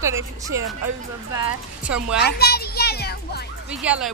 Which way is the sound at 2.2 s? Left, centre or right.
Left.